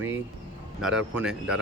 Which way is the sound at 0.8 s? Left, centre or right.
Centre.